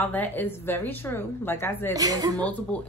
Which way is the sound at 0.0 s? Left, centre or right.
Centre.